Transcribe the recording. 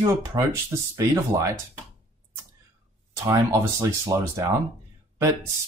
You approach the speed of light, time obviously slows down, but